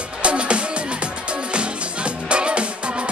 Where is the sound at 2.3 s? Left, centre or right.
Right.